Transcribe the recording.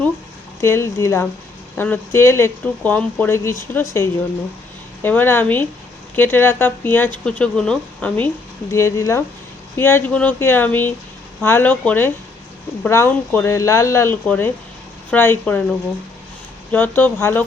তেল দিলাম, কারণ তেল একটু কম পড়ে গিয়েছিলো সেই জন্য। এবারে আমি কেটে রাখা পেঁয়াজ কুচোগুলো আমি দিয়ে দিলাম। পেঁয়াজগুলোকে আমি ভালো করে ব্রাউন করে লাল লাল করে ফ্রাই করে নেব। যত ভালো।